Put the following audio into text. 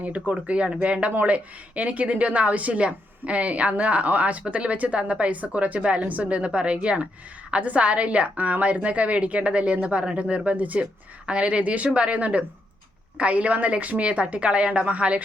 വാങ്ങിയിട്ട് കൊടുക്കുകയാണ്. വേണ്ട മോളെ, എനിക്കിതിന്റെ ഒന്നും ആവശ്യമില്ല, അന്ന് ആശുപത്രിയിൽ വെച്ച് തന്ന പൈസ കുറച്ച് ബാലൻസ് ഉണ്ട് എന്ന് പറയുകയാണ്. അത് സാരമില്ല, മരുന്നൊക്കെ മേടിക്കേണ്ടതല്ലേ എന്ന് പറഞ്ഞിട്ട് നിർബന്ധിച്ച് അങ്ങനെ രതീഷും പറയുന്നുണ്ട്, കയ്യിൽ വന്ന ലക്ഷ്മിയെ തട്ടിക്കളയേണ്ട, മഹാലക്ഷ്മി.